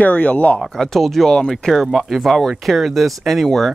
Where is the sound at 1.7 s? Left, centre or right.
Centre.